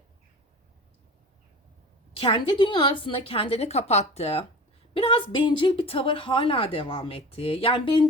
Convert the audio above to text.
Kendi dünyasında kendini kapattığı, biraz bencil bir tavır hala devam etti. Yani bencil.